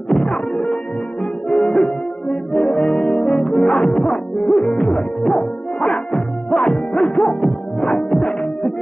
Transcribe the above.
(no speech)